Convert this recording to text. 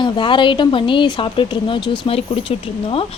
வேறு ஐட்டம் பண்ணி சாப்பிட்டுட்டு இருந்தோம், ஜூஸ் மாதிரி குடிச்சிட்டு இருந்தோம்.